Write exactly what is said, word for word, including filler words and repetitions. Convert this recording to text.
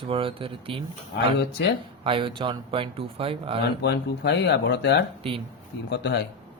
বড় হাতের তিন। আই হচ্ছে? আই হচ্ছে one point two five R one point two five আর বড় হাতের আর? তিন। তিন। কত হয়?